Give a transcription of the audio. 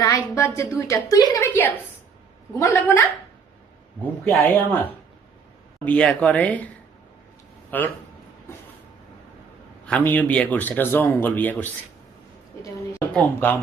রাত বাজে 2টা, তুই এখানে কি আরস? ঘুমান লাগবো না? ঘুমকে আয়ে আমার বিয়া করে, আমিও বিয়া করছি, একটা জঙ্গল বিয়া করছি। এটা মানে কম কাম।